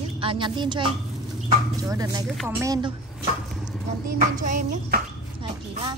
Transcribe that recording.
À, nhắn tin cho em. Trời ơi, đợt này cứ comment thôi. Nhắn tin lên cho em nhé. Hai kỳ lan.